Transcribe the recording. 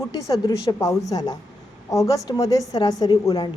ढगफुटीसदृश पाऊस झाला. ऑगस्टमध्येच सरासरी ओलांडली.